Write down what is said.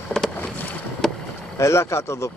Έλα κάτω εδώ.